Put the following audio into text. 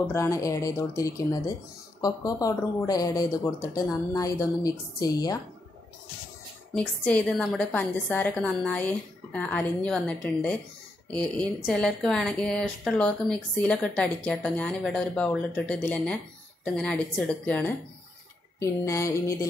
പൗഡറാണ് ആഡ് ചെയ്ത് കൊടുത്തിരിക്കുന്നത്. കൊക്കോ പൗഡറും കൂടെ ആഡ് ചെയ്ത് കൊടുത്തിട്ട് നന്നായി ഇതൊന്ന് മിക്സ് ചെയ്യുക. മിക്സ് ചെയ്ത് നമ്മുടെ പഞ്ചസാരയൊക്കെ നന്നായി അലിഞ്ഞ് വന്നിട്ടുണ്ട്. ഈ ചിലർക്ക് വേണമെങ്കിൽ ഇഷ്ടമുള്ളവർക്ക് മിക്സിയിലൊക്കെ ഇട്ട് അടിക്കാം കേട്ടോ. ഞാനിവിടെ ഒരു ബൗളിലിട്ടിട്ട് ഇതിൽ തന്നെ ഇട്ടിങ്ങനെ അടിച്ചെടുക്കുകയാണ്. പിന്നെ ഇനി ഇതിൽ